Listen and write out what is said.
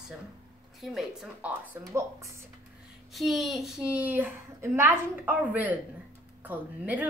He made some awesome books. He imagined a realm called Middle.